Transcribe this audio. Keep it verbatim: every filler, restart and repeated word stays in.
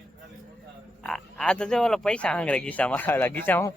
આ આ તો જો ઓલા પૈસા હાંગરે ખિસ્સામાં, ઓલા ખિસ્સામાં.